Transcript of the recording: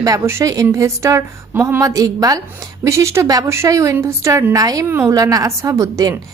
ব্যবসায়ী ইনভেস্টর মোহাম্মদ ইকবাল, বিশিষ্ট ব্যবসায়ী ও ইনভেস্টর নাইম মৌলানা আসহাবুদ্দিন।